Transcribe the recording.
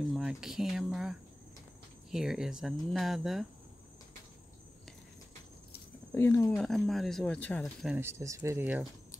My camera. Here is another. You know what? I might as well try to finish this video.